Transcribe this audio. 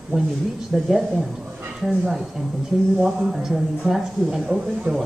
When you reach the dead end, turn right and continue walking until you pass through an open door.